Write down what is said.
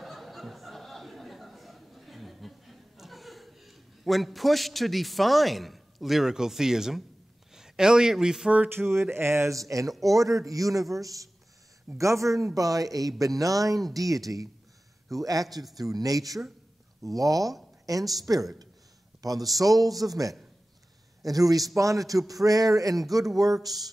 When pushed to define lyrical theism, Eliot referred to it as an ordered universe governed by a benign deity who acted through nature, law, and spirit upon the souls of men, and who responded to prayer and good works.